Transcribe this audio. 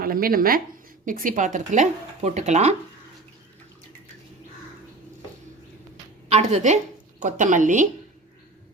அலம்பி நம்ம மிக்சி பாத்திரத்தில் போட்டுக்கலாம். அடுத்தது கொத்தமல்லி.